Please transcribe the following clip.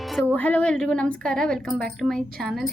So hello, ಎಲ್ರಿಗೂ ನಮಸ್ಕಾರ. Welcome back to my channel.